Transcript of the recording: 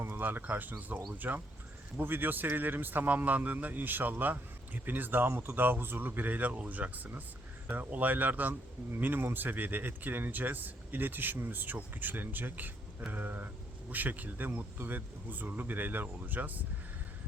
Konularla karşınızda olacağım. Bu video serilerimiz tamamlandığında inşallah hepiniz daha mutlu, daha huzurlu bireyler olacaksınız. Olaylardan minimum seviyede etkileneceğiz. İletişimimiz çok güçlenecek. Bu şekilde mutlu ve huzurlu bireyler olacağız.